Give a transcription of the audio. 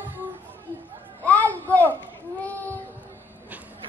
Put it. Let's go.